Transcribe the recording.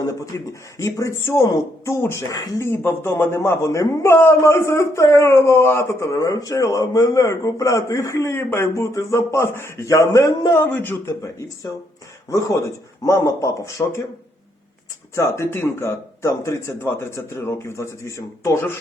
Не потрібні. І при цьому тут же хліба вдома нема. Вони: "Мама, це ти винувата, ти не навчила мене купляти хліба і бути запас. Я ненавиджу тебе". І все. Виходить, мама, папа в шокі. Ця дитинка там 32-33 років, 28, теж в